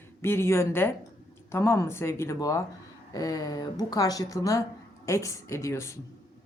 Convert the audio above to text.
Bir yönde, tamam mı sevgili boğa? Bu karşıtını ex ediyorsun.